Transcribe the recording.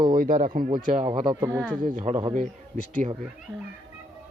Weather এখন বলছে, আবহাওয়া দপ্তর বলছে যে ঝড় হবে, বৃষ্টি হবে। হ্যাঁ।